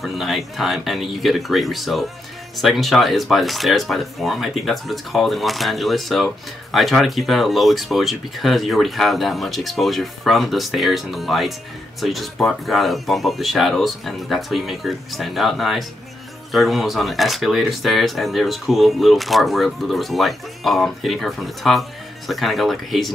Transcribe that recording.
For nighttime, and you get a great result. Second shot is by the stairs by the Forum. I think that's what it's called in Los Angeles. So I try to keep it at a low exposure because you already have that much exposure from the stairs and the lights. So you just gotta bump up the shadows, and that's how you make her stand out nice. Third one was on an escalator stairs, and there was a cool little part where there was a light hitting her from the top. So I kind of got like a hazy